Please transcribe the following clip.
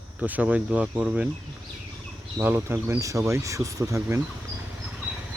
তো সবাই দোয়া করবেন, ভালো থাকবেন সবাই, সুস্থ থাকবেন।